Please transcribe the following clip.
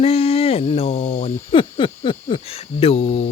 แน่นอน ดู